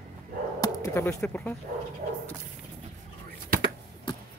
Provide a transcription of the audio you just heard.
Quítalo este, por favor.